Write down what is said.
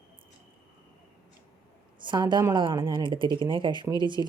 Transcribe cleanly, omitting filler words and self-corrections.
സാദാ മുളകാണ് ഞാൻ എടുത്തിരിക്കുന്നത്. കാശ്മീരി ചില്ലി.